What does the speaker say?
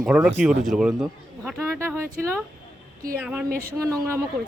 ঘটনা কি ঘটেছিল বলেন তো? ঘটনাটা হয়েছিল কি, আমার মেয়ের সঙ্গে নোংরামো করেছে।